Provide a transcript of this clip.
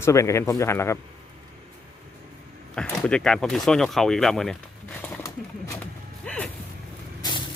เซเว่นก็เห็นผมอยู่หันแล้วครับ อ่ะผู้จัดการผมที่โซ่ยกเข่าอีกแล้วมือเนี่ย